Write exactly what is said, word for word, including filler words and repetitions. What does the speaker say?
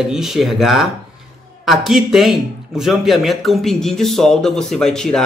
Enxergar. Aqui tem o jampeamento, que é um pinguinho de solda, você vai tirar.